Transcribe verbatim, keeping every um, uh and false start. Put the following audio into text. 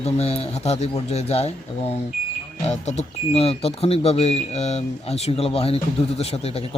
মাধ্যমে হাতাহাতি পর্যায়ে যায় এবং তাৎক্ষণিকভাবে আইনশৃঙ্খলা বাহিনী খুব দ্রুততার সাথে এটাকে।